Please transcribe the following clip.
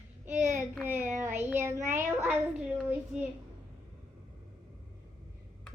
Это, я знаю вас, друзі.